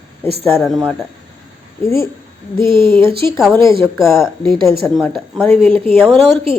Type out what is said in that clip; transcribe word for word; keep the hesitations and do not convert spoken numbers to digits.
ఇస్తారనమాట. ఇది ది వచ్చి కవరేజ్ యొక్క డీటెయిల్స్ అనమాట. మరి వీళ్ళకి ఎవరెవరికి.